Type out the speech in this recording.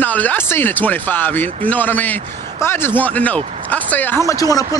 Knowledge. I seen the 25, you know what I mean? But I just want to know. I say, how much you want to put